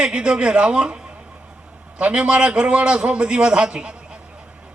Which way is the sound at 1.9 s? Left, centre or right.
Right.